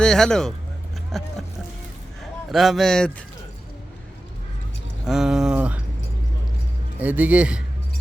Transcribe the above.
Hello. Rahmet. এদিকে।